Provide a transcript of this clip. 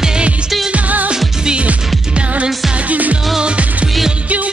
Days. Do you love what you feel? Down inside, you know that it's real. You.